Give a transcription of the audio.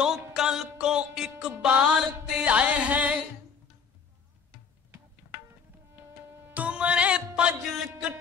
کل کو اک بار دھیائے ہے، تمرے بھجن۔